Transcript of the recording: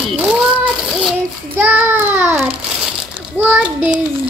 What is that? What is